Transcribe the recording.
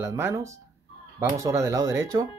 Las manos. Vamos ahora del lado derecho.